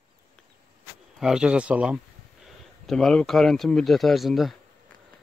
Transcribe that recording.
Hər kəsə salam. Deməli, bu karantin müddəti ərzində.